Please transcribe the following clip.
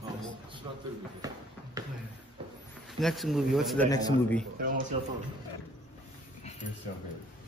Next movie. What's the next movie? これ面白そうですね。